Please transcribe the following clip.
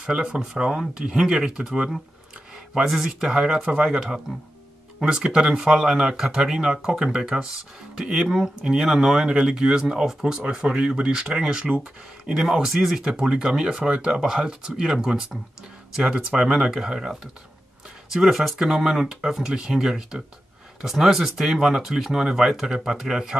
Fälle von Frauen, die hingerichtet wurden, weil sie sich der Heirat verweigert hatten. Und es gibt da den Fall einer Katharina Kockenbeckers, die eben in jener neuen religiösen Aufbruchseuphorie über die Stränge schlug, indem auch sie sich der Polygamie erfreute, aber halt zu ihrem Gunsten. Sie hatte zwei Männer geheiratet. Sie wurde festgenommen und öffentlich hingerichtet. Das neue System war natürlich nur eine weitere patriarchale